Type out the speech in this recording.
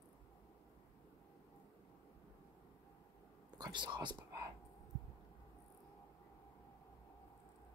Kommst du raus, Papa?